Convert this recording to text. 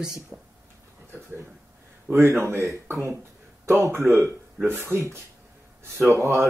Possible, quoi. Tout à fait. Oui, non, mais tant que le fric sera